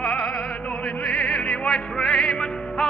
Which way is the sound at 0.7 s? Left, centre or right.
Centre.